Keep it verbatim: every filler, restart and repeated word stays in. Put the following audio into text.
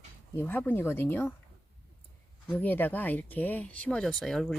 이 화분이거든요. 여기에다가 이렇게 심어줬어요. 얼굴이.